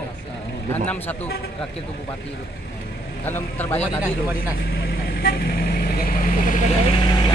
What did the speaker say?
61 terakhir ke bupati itu. Karena terbayar tadi rumah dinas.